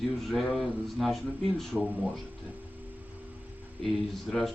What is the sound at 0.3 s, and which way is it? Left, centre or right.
Speech, centre.